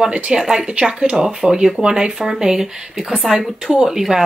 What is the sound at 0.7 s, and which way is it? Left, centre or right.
Speech, right.